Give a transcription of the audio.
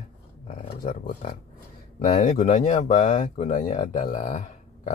Nah, bisa berputar. Nah, ini gunanya apa? Gunanya adalah